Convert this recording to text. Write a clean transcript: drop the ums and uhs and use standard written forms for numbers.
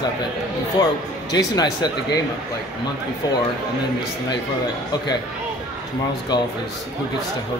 Up at before Jason and I set the game up like a month before, and then just the night before, like, okay, tomorrow's golf is who gets to host.